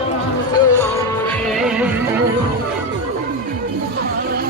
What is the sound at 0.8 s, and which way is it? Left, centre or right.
Music, centre.